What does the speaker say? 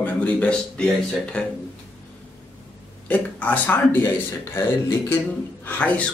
Memory based DI set है। एक आसान DI set है, लेकिन हाई।